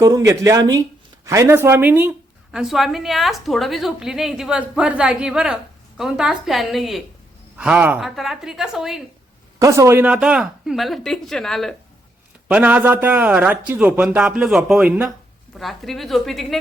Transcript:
करून घेतले आम्ही, हाय ना स्वामीनी? आणि स्वामीनी आज थोडं बी झोपली नाही, दिवसभर जागी बरं, काहून तर आज फॅन नाहीये. आता रात्री कसं होईल? कसं होईन आता? मला टेन्शन आलं. पण आज आता रातची झोपन तर आपल्या झोपा होईन ना. रात्री बी झोपी नाही.